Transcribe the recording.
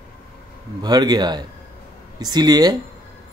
भर गया है, इसीलिए।